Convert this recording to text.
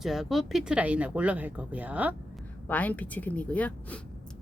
하고 피트 라인하고 올라갈 거고요. 와인 피치 금이고요.